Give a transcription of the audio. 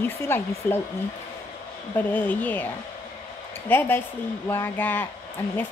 You feel like you floating. But yeah, that's basically what I got. I mean, that's